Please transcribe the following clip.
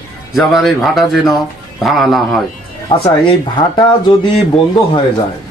যে আবার এই ভাটা যেন ভাঙা না হয়। আচ্ছা, এই ভাটা যদি বন্ধ হয়ে যায়।